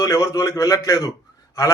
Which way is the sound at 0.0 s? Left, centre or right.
Left.